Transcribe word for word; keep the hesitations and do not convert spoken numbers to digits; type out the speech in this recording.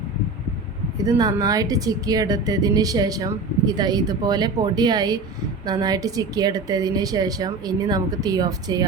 ഇത് നന്നായിട്ട് ചിക്കിയെടുത്തതിന് ശേഷം ഇത് ഇതുപോലെ പൊടിയായി നന്നായിട്ട് ചിക്കിയെടുത്തതിന് ശേഷം ഇനി നമുക്ക് തീ ഓഫ് ചെയ്യാം.